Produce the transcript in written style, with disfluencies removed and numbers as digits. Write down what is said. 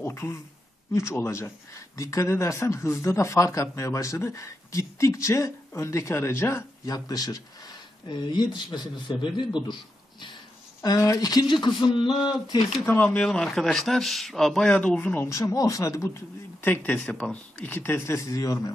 33 olacak. Dikkat edersen hızda da fark atmaya başladı. Gittikçe öndeki araca yaklaşır. Yetişmesinin sebebi budur. İkinci kısımla testi tamamlayalım arkadaşlar. Bayağı da uzun olmuş ama olsun, hadi bu tek test yapalım. İki testle sizi yormayalım.